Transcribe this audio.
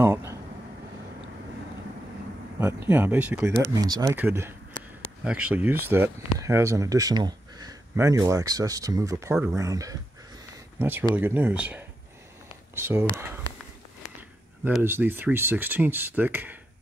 But yeah, basically that means I could actually use that as an additional manual access to move a part around. That's really good news. So that is the 3/16 thick.